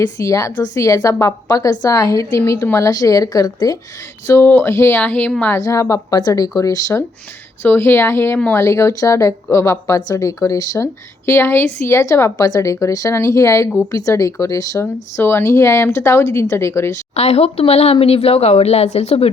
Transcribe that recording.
सिया, तर सियाचा बाप्पा कसा आहे ते मी तुम्हाला शेअर करते. सो हे आहे माझ्या बाप्पाचं डेकोरेशन. सो हे आहे मालेगावच्या बाप्पाचं डेकोरेशन, हे आहे सियाच्या बाप्पाचं डेकोरेशन आणि हे आहे गोपीचं डेकोरेशन. सो आणि हे आहे आमच्या ताऊ दिदींचं decoration. I hope तुम्हाला हा मिनी व्लॉग आवडला असेल. सो भेटू.